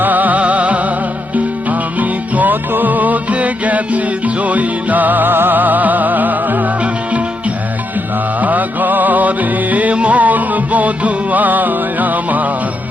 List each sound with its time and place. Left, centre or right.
0.0 s music: right
8.4 s music: right